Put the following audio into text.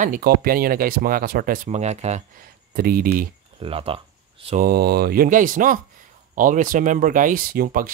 I-copy niyo na guys mga kaswertres, mga ka 3D Lotto. So, yun guys, no? Always remember guys, yung pag